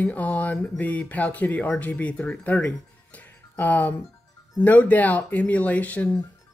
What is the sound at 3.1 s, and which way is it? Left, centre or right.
Music, left.